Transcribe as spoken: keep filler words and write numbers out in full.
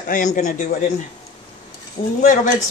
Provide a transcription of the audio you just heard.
I am gonna do it in little bits.